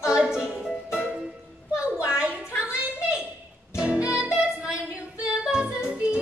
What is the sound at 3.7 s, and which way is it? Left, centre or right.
Music, centre.